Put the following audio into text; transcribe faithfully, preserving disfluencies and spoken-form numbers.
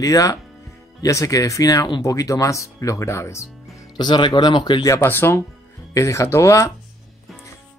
Y hace que defina un poquito más los graves. Entonces recordemos que el diapasón es de Jatobá.